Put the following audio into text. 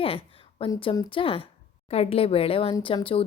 1 ಚಮಚ ಕಡಲೆಬೇಳೆ, 1 ಚಮಚ.